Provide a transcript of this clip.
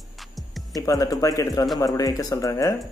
இப்போ அந்த துப்பாக்கி எடுத்துகிட்டு வந்து மறுபடியும் வைக்க சொல்கிறாங்க.